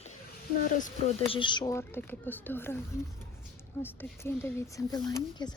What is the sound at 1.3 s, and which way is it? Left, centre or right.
Speech, centre.